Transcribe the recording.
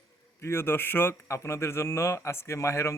প্রিয় দর্শক, আপনাদের জন্য আজকে মাহে।